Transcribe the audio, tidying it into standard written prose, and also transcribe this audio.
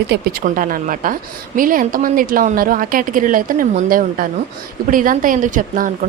తెప్పించుకుంటాను అనమాట. మీలో ఎంతమంది ఇట్లా ఉన్నారు? ఆ కేటగిరీలో అయితే నేను ముందే ఉంటాను. ఇప్పుడు ఇదంతా ఎందుకు చెప్తున్నా అనుకుంటున్నాను.